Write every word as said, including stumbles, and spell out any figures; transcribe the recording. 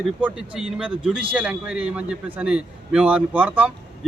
Report ఇచ్చి ఈయన మీద జ్యుడిషియల్ ఎంక్వైరీ చేయమని చెప్పేసి అని మేము వారిని కోరతాం.